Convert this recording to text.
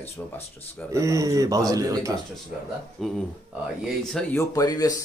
Masters गर्दा। ए, भाउजूले, okay. Masters गर्दा। यही छ यो परिवेश।